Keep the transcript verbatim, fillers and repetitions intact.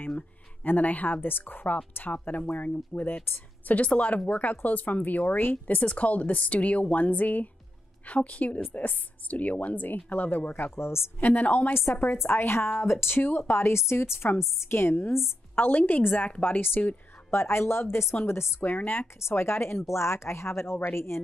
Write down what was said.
And then I have this crop top that I'm wearing with it. So just a lot of workout clothes from Vuori. This is called the Studio Onesie. How cute is this? Studio Onesie. I love their workout clothes. And then all my separates, I have two bodysuits from Skims. I'll link the exact bodysuit, but I love this one with a square neck. So I got it in black. I have it already in